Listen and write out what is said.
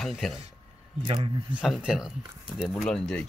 상태는. 이런. 상태는. 이제 물론 이제.